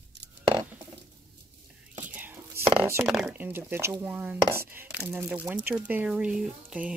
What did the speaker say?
Yeah, so those are your individual ones. And then the winterberry, they